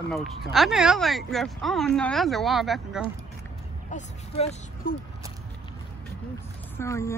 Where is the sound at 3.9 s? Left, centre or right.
Left.